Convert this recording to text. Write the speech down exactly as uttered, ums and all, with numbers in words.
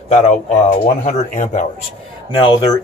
About a, uh, one hundred amp hours. Now there